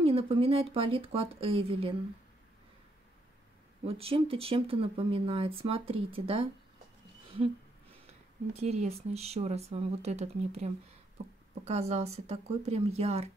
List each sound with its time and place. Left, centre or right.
0.0 s speech: right
3.8 s speech: right
8.5 s speech: right